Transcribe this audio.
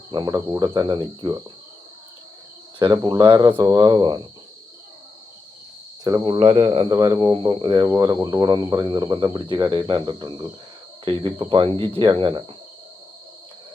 നമ്മുടെ കൂടെ തന്നെ നിൽക്കുക. ചില പിള്ളേരുടെ സ്വഭാവമാണ്. ചില പിള്ളേർ അന്തമാന് പോകുമ്പം ഇതേപോലെ കൊണ്ടുപോകണമെന്നും പറഞ്ഞ് നിർബന്ധം പിടിച്ച് കരയുന്ന കണ്ടിട്ടുണ്ട്. പക്ഷേ ഇതിപ്പോൾ പങ്കിച്ച് അങ്ങനെ.